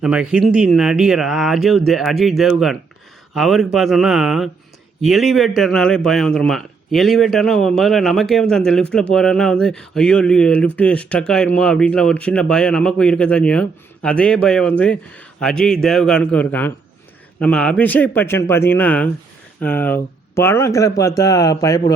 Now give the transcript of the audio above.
நம்ம ஹிந்தி நடிகர் அஜய் தேவ்கான் அவருக்கு பார்த்தோன்னா எலிவேட்டர்னாலே பயம் வந்துடுமா. எலிவேட்டர்னால் முதல்ல நமக்கே வந்து அந்த லிஃப்ட்டில் போகிறேன்னா வந்து ஐயோ லிஃப்ட்டு ஸ்ட்ரக் ஆயிருமோ அப்படின்லாம் ஒரு சின்ன பயம் நமக்கும் இருக்க தான் செய்யும். அதே பயம் வந்து அஜய் தேவ்கானுக்கும் இருக்கான். நம்ம அபிஷேக் பச்சன் பார்த்திங்கன்னா பழங்களை பார்த்தா பயப்படுவார்.